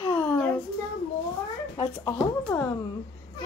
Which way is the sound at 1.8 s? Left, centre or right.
Centre.